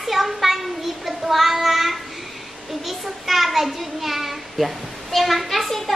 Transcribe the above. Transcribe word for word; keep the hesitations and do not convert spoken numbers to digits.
Om Panji Petualang. Titi suka bajunya. Ya. Terima kasih.